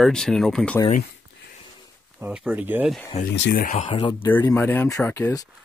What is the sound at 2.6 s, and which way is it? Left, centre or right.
Speech, right.